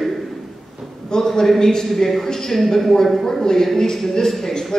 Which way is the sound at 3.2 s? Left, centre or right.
Centre.